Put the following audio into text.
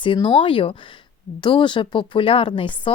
Ціною. Дуже популярний сорт.